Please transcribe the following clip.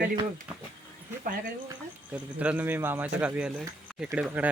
तर मित्रांनो, मी मामाच्या गावी आलोय खेकडे पकडायला.